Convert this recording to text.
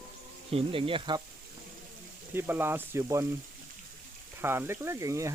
หินอย่างเงี้ยครับ ที่ balance อยู่บน ฐานเล็ก ๆ อย่างเงี้ย